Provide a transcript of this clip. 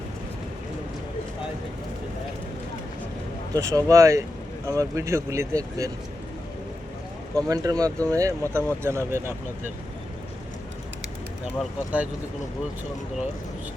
তো সবাই আমার ভিডিওগুলি দেখবেন, কমেন্টের মাধ্যমে মতামত জানাবেন আপনাদের। আমার কথায় যদি কোনো ভুল চন্দ্র।